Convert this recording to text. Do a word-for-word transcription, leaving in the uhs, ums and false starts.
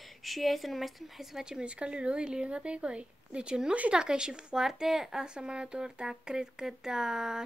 Și hai să nu mai stăm, hai să facem musicalul lui Lina Playboy. Deci eu nu știu dacă e și foarte asemănător, dar cred că da.